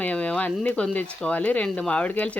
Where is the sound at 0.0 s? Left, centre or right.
Centre.